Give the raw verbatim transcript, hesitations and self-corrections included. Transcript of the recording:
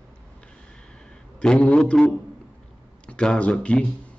Tem um outro caso aqui.